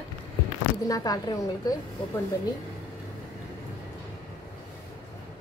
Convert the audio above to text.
இது நான் காட்டுறேன் உங்களுக்கு ஓப்பன் பண்ணி.